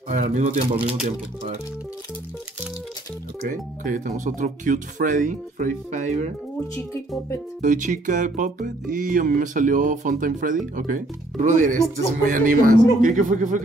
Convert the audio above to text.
A ver, al mismo tiempo, al mismo tiempo. A ver. Ok, tenemos otro cute Freddy, Freddy Fazbear. Chica y Puppet. Soy Chica y Puppet. Y a mí me salió Funtime Freddy, ok. Brother, este es muy animas. ¿Qué fue? ¿Qué fue?